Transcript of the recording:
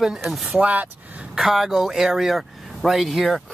And flat cargo area right here.